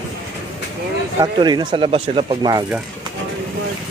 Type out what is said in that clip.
Actually, nasa labas sila pag maaga.